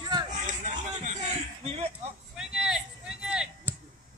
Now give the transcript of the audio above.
Leave it. Swing it! Swing it!